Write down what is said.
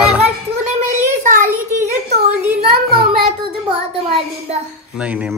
अगर तूने मेरी सारी चीजें तोड़ दी ना तो मैं तुझे बहुत मार दूंगा। नहीं नहीं।